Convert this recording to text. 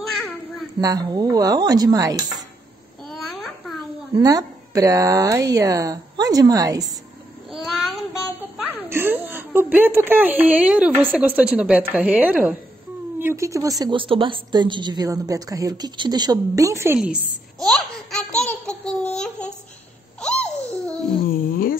Na rua. Na rua. Onde mais? Lá na praia. Na praia. Onde mais? Lá no Beto Carrero. O Beto Carrero. Você gostou de ir no Beto Carrero? E o que que você gostou bastante de ver lá no Beto Carrero? O que que te deixou bem feliz? Aquele pequenininho fez. Isso.